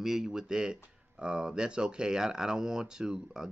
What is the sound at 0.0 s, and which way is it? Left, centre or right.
Speech, centre.